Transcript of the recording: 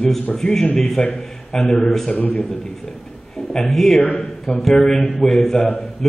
Induced perfusion defect and the reversibility of the defect. And here, comparing with